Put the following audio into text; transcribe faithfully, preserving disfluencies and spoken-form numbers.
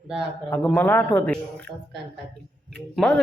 दहा अकरा. अगं, मला आठवते. होताच कान कापी. माझं.